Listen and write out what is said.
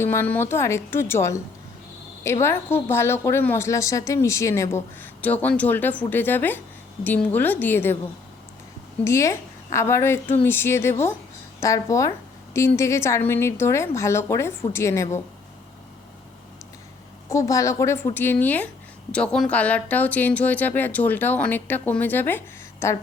পরিমাণ মতো আর একটু জল। এবার খুব ভালো করে মশলার সাথে মিশিয়ে নেব। যখন ঝোলটা ফুটে যাবে ডিমগুলো দিয়ে দেব। দিয়ে আবারও একটু মিশিয়ে দেব। তারপর 3 থেকে 4 মিনিট ধরে ভালো করে ফুটিয়ে নেব। খুব ভালো করে ফুটিয়ে নিয়ে যখন কালারটাও চেঞ্জ হয়ে যাবে আর ঝোলটাও অনেকটা কমে যাবে, তারপর।